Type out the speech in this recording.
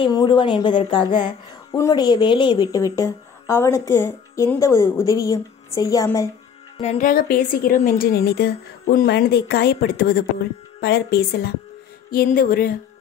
மூடுவான் என்பதற்காக உன்னுடைய வேலையை விட்டுவிட்டு அவனுக்கு எந்த ஒரு உதவியும் செய்யாமல் நன்றாக பேசுகிறோம் என்று நினைத்து உன் மனதை காயப்படுத்துவது போல் பலர் பேசலாம். எந்த ஒரு